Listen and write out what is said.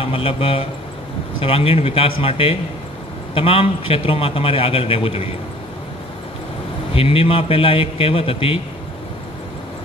મતલબ સર્વાંગીણ વિકાસ માટે તમામ ક્ષેત્રોમાં તમારે આગળ રહેવું જોઈએ. હિન્દીમાં પહેલાં એક કહેવત હતી.